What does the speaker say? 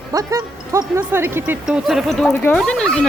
Bakın top nasıl hareket etti o tarafa doğru, gördünüz mü?